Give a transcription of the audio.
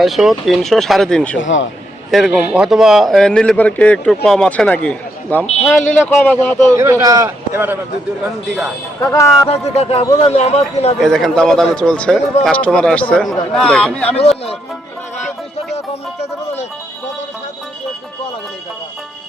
250, 300, 350। হ্যাঁ। এরকম হয়তোবা নিলে পরে কি একটু কম আছে নাকি দাম? হ্যাঁ, নিলে কম আছে হয়তো। কাকা আছে কাকা, বোঝেন আমার কিনা। এই দেখেন দামাদামি চলছে, কাস্টমার আসছে, দেখেন। 20 টাকা কম নিতে বোঝেন, কত 350 টাকা লাগে কাকা।